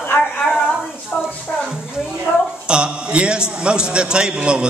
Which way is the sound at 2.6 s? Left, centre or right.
Centre.